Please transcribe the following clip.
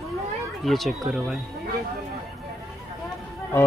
ये चेक करो भाई।